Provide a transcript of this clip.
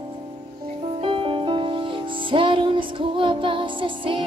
Sarunas kopā.